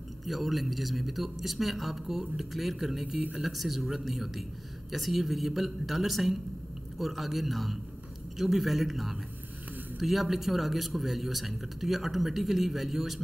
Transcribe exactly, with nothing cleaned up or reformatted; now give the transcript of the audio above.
या और लैंग्वेजेस में भी, तो इसमें आपको डिक्लेयर करने की अलग से ज़रूरत नहीं होती। जैसे ये variable dollar sign और आगे नाम, जो भी वैलिड नाम है, तो ये आप लिखें और आगे इसको वैल्यू असाइन करते हैं, तो ये ऑटोमेटिकली वैल्यू इसमें।